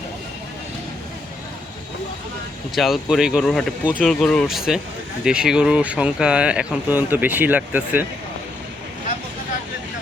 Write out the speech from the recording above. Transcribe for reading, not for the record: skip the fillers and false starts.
জালকুড়ি গরুর হাটে প্রচুর গরু উঠছে। দেশি গরুর সংখ্যা এখন পর্যন্ত বেশি লাগতেছে।